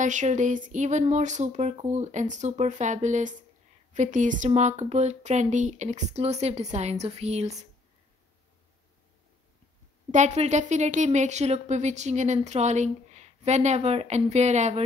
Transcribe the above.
Special days even more super cool and super fabulous with these remarkable, trendy and exclusive designs of heels that will definitely make you look bewitching and enthralling whenever and wherever.